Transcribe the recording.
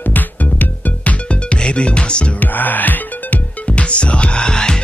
Baby wants to ride so high.